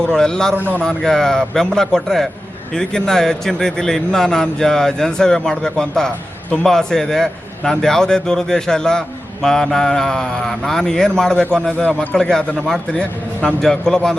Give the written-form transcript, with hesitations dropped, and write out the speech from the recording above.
ಎಲ್ಲರೂ ನನಗೆ ಬೆಂಬಲ ಕೊಟ್ಟರೆ ಇದಕ್ಕಿಂತ ಹೆಚ್ಚಿನ ರೀತಿಲಿ ಇನ್ನೂ ನಾನು ಜನಸೇವೆ ಮಾಡಬೇಕು ಅಂತ ತುಂಬ ಆಸೆ ಇದೆ. ನಂದು ಯಾವುದೇ ದುರುದ್ದೇಶ ಇಲ್ಲ. ನಾನು ಏನು ಮಾಡಬೇಕು ಅನ್ನೋದು ಮಕ್ಕಳಿಗೆ ಅದನ್ನು ಮಾಡ್ತೀನಿ. ನಮ್ಮ ಕುಲಬಾಂಧವ.